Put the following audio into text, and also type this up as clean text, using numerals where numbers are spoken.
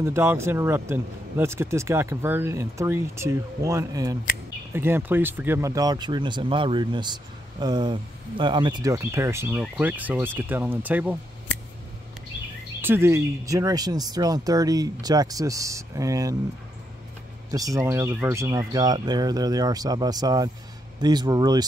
The dog's interrupting. Let's get this guy converted in 3, 2, 1, and again, please forgive my dog's rudeness and my rudeness. I meant to do a comparison real quick, so let's get that on the table. To the Generations Thrillin 30 Jhiaxus, and this is the only other version I've got there. There they are side by side. These were really